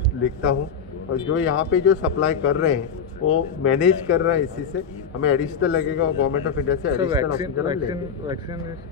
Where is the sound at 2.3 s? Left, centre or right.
Left.